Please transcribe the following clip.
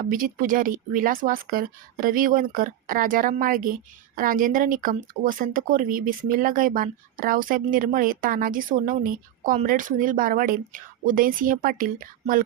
Abhijit Pujari, Vilas Waskar, Ravi Gonkar, Rajaram Malge, Rajendra Nikam, Vasant Korvi, Bismillah Gaiban, Raosaheb Nirmale, Tanaji Sonawane, comrade Sunil Barwade, Udaysinh Patil.